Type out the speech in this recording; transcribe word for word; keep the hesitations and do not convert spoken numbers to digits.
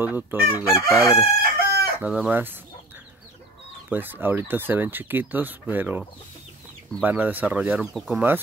Todo, todo del padre. Nada más, pues ahorita se ven chiquitos, pero van a desarrollar un poco más.